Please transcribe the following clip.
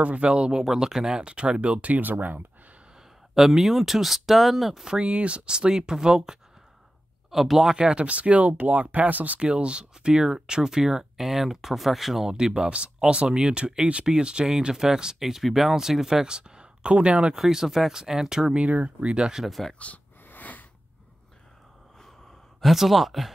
Perfectvel is what we're looking at to try to build teams around. Immune to stun, freeze, sleep, provoke, a block active skill, block passive skills, fear, true fear, and perfectional debuffs. Also immune to HP exchange effects, HP balancing effects, cooldown increase effects, and turn meter reduction effects. That's a lot.